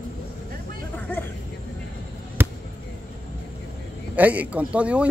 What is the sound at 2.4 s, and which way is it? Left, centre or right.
Basketball bounce, centre.